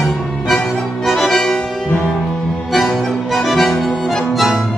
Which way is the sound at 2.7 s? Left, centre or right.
Centre.